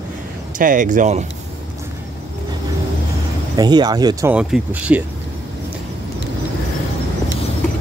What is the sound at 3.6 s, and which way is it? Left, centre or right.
Speech, centre.